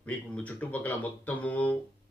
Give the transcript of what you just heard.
మీకు చుట్టుపక్కల మొత్తము.